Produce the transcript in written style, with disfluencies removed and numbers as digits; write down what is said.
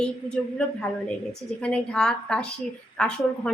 এই পুজোগুলো ভালো লেগেছে, যেখানে ঢাক, কাঁসি, কাসর।